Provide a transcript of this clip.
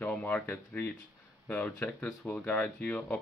Your market reach. The objectives will guide you.